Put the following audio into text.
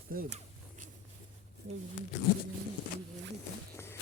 Tabii. Tabii bizim büyük olduğu için.